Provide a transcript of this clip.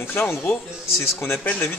Donc là, en gros, c'est ce qu'on appelle la vue.